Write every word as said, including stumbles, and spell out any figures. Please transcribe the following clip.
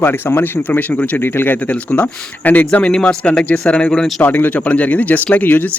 వాటికి సంబంధించిన ఇన్ఫర్మేషన్ గురించి డీటెయిల్గా అయితే తెలుసుకుందాం. అండ్ ఎగ్జామ్ ఎన్ని మార్క్స్ కండక్ట్ చేస్తారనేది కూడా నేను స్టార్టింగ్లో చెప్పడం జరిగింది. Just like UGC.